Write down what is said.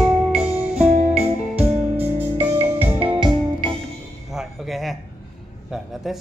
Rồi, ok ha. Rồi, đã test.